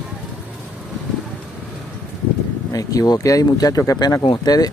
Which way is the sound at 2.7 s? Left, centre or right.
Left.